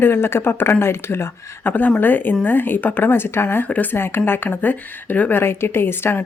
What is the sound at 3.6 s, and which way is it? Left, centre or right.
Speech, left.